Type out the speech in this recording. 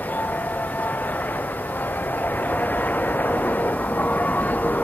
(no speech)